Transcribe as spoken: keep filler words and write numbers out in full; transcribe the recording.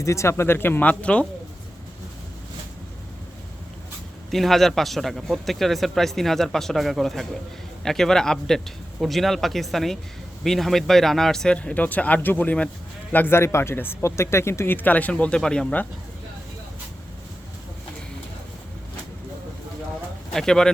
দিচ্ছে আপনাদেরকে মাত্র তিন হাজার পাঁচশো টাকা। প্রত্যেকটা ড্রেসের প্রাইস তিন হাজার পাঁচশো টাকা করে থাকবে। একেবারে আপডেট অরিজিনাল পাকিস্তানি বিন হামিদ ভাই রানা আর্টসের, এটা হচ্ছে আরজু বলিমেট luxury party dress. প্রত্যেকটাই কিন্তু ঈদ কালেকশন বলতে পারি আমরা, একেবারে।